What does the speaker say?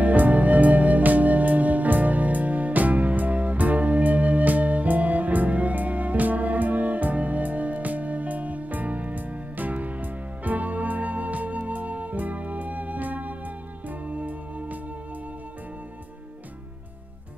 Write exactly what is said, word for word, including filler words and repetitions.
(no speech)